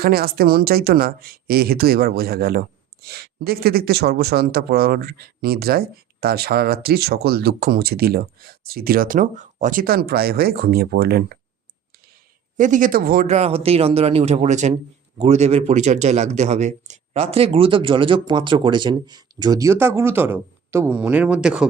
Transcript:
এখানে আসতে মন চাইতো না, এই হেতু এবার বোঝা গেল। দেখতে দেখতে সর্বসন্তাপহর নিদ্রায় তার সারা রাত্রির সকল দুঃখ মুছে দিল। স্মৃতিরত্ন অচেতন প্রায় হয়ে ঘুমিয়ে পড়লেন। এদিকে তো ভোর না হতেই নন্দরানী উঠে পড়েছেন, গুরুদেবের পরিচর্যায় লাগতে হবে। রাত্রে গুরুদেব জলযোগ মাত্র করেছেন, যদিও তা গুরুতর, তবু মনের মধ্যে ক্ষোভ।